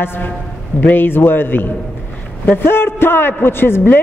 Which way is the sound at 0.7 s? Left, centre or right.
Left.